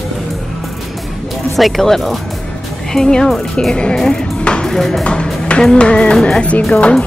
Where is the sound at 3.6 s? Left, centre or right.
Left.